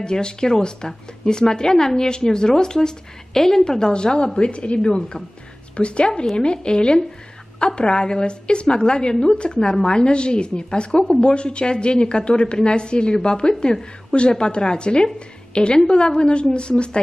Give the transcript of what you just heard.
Задержки роста. Несмотря на внешнюю взрослость, Эллен продолжала быть ребенком. Спустя время Эллен оправилась и смогла вернуться к нормальной жизни. Поскольку большую часть денег, которые приносили любопытные, уже потратили, Эллен была вынуждена самостоятельно.